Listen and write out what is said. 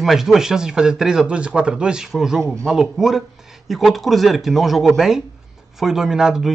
Mais duas chances de fazer 3-2 e 4-2, foi um jogo uma loucura. E contra o Cruzeiro, que não jogou bem, foi dominado do